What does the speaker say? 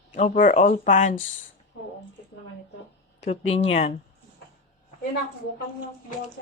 Overall pants. Oo, cute naman ito. Cute din yan. Yan ang kumuha mo. Kumuha.